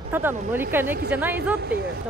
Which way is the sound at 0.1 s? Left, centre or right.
Centre.